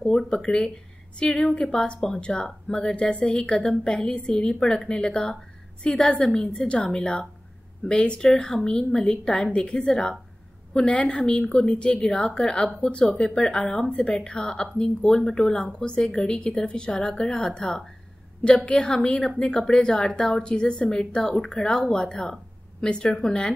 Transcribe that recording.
Coat पकड़े सीढ़ियों के पास पहुंचा, मगर जैसे ही कदम पहली सीढ़ी पर रखने लगा, सीधा जमीन से जा मिला। बैरिस्टर हमीन मलिक, टाइम देखे जरा। हुनैन हमीन को नीचे गिरा कर अब खुद सोफे पर आराम से बैठा अपनी गोल मटोल आंखों से घड़ी की तरफ इशारा कर रहा था, जबकि हमीन अपने कपड़े झाड़ता और चीजें समेटता उठ खड़ा हुआ था। मिस्टर हुनैन।